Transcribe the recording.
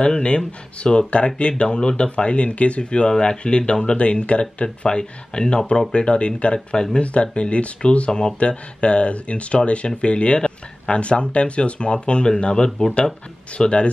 Name. So correctly download the file. In case if you have actually downloaded the incorrected file, inappropriate or incorrect file means that may leads to some of the installation failure, and sometimes your smartphone will never boot up. So there is